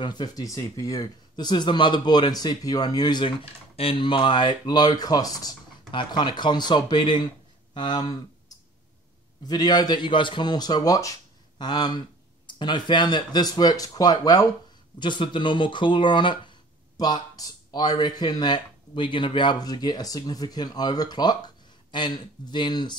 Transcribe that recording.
750 CPU. This is the motherboard and CPU I'm using in my low cost kind of console beating video that you guys can also watch. And I found that this works quite well just with the normal cooler on it, but I reckon that we're going to be able to get a significant overclock and then